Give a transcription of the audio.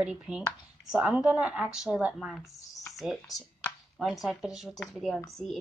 Pretty pink. So I'm gonna actually let mine sit once I finish with this video and see.